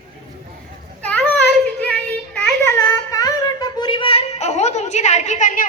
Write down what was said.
का हो आरुषीची आई, काय झालं? का ओरडता पोरीवर? अहो, तुमची लाडकी कन्या.